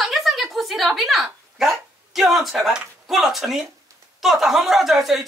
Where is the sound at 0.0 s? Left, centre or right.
Centre.